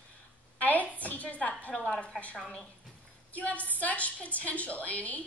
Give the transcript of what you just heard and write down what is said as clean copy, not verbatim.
I had teachers that put a lot of pressure on me. You have such potential, Annie.